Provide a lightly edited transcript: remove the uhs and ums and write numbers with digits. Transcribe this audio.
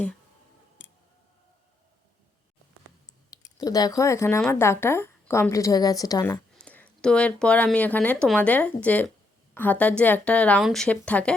তো দেখো এখানে আমার দাগটা কমপ্লিট হয়ে গেছে টানা। তো এরপর আমি এখানে তোমাদের যে হাতার যে একটা রাউন্ড শেপ থাকে।